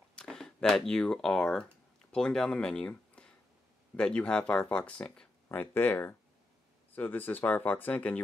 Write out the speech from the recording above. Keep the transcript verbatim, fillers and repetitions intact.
that you are pulling down the menu, that you have Firefox Sync right there. So this is Firefox Sync, and you